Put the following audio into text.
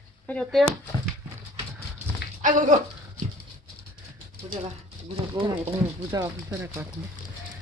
다리 어때요? 아이고, 이거. 모자가 불편하겠다. 모자가 불편할 것 같은데.